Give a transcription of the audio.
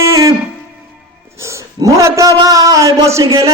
মুরাকাবায় বসে গেলেন।